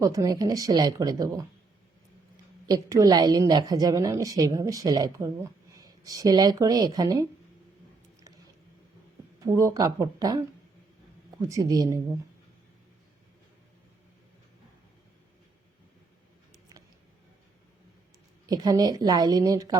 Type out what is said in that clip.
প্রথমে এখানে সেলাই করে দেব। একটু লাইলিন দেখা যাবে না, আমি সেইভাবে সেলাই করব। সেলাই করে এখানে পুরো কাপড়টা কুচি দিয়ে নেব। এখানে লাইলিনের কাপড়।